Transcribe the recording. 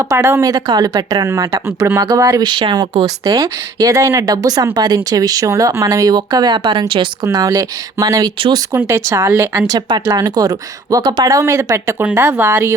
పడవ మీద కాలు పెట్టరనమాట. ఇప్పుడు మగవారి విషయానికి వస్తే ఏదైనా డబ్బు సంపాదించే విషయంలో మనం ఈ ఒక్క వ్యాపారం చేసుకుందాంలే, మనం ఇది చూసుకుంటే చాలులే అని చెప్పి అట్లా అనుకోరు. ఒక పడవ మీద పెట్టకుండా వారి.